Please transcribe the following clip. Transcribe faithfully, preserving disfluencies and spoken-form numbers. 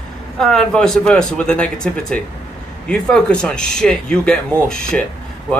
And vice versa with the negativity. You focus on shit, you get more shit. Right?